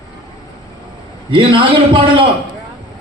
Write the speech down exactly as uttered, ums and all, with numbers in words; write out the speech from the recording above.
ఈ నాగులపాడులో.